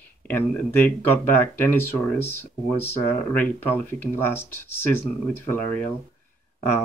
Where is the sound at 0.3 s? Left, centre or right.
Centre.